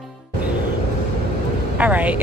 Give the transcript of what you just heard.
All right,